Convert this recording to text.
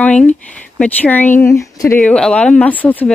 Growing, maturing to do, a lot of muscle to build.